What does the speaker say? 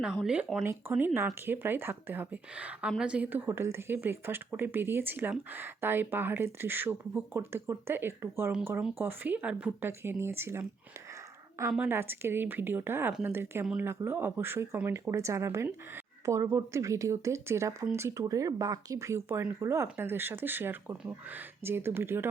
না হলে অনেকক্ষণই না খেয়ে প্রায় থাকতে হবে। আমরা যেহেতু হোটেল থেকে ব্রেকফাস্ট করে বেরিয়েছিলাম, তাই পাহাড়ের দৃশ্য উপভোগ করতে করতে একটু গরম গরম কফি আর ভুট্টা খেয়ে নিয়েছিলাম। আমার আজকের এই ভিডিওটা আপনাদের কেমন লাগলো অবশ্যই কমেন্ট করে জানাবেন। পরবর্তী ভিডিওতে চেরাপুঞ্জি ট্যুরের বাকি ভিউ পয়েন্টগুলো আপনাদের সাথে শেয়ার করব। যেহেতু ভিডিওটা